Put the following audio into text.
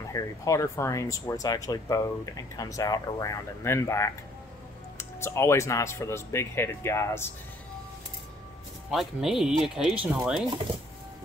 The Harry Potter frames where it's actually bowed and comes out around and then back. It's always nice for those big-headed guys like me occasionally.